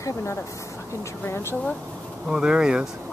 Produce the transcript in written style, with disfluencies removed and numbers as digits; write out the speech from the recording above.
Another fucking tarantula. Oh, there he is.